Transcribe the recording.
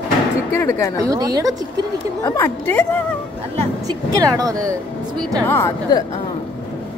Chicken എടുക്കാനോ? അയ്യോ, ദേടാ chicken ഇരിക്കുന്നു. മറ്റേതാ? അല്ല, ചിക്കനാണോ അത്? സ്വീറ്റ് ആണോ? അത് ആ.